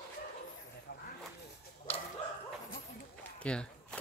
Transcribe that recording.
Kìa.